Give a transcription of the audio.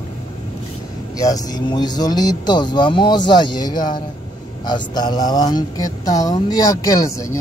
Y así muy solitos vamos a llegar hasta la banqueta donde aquel señor.